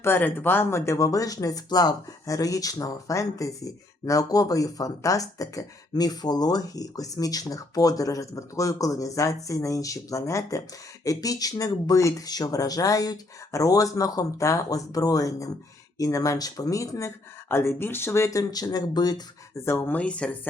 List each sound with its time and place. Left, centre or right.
0.0 s speech: left
17.5 s speech: left
19.6 s speech: left
19.9 s speech: centre